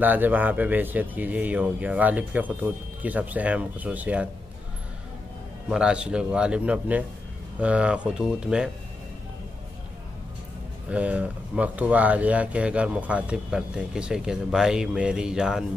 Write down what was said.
अंदाज़ वहाँ पे बहसियत कीजिए, ये हो गया। गालिब के ख़ुतूत की सबसे अहम ख़ुसूसियात मरासिल। गालिब ने अपने ख़ुतूत में मकतूबा आलिया कहकर मुखातिब करते हैं। किसे कहते हैं? भाई, मेरी जान।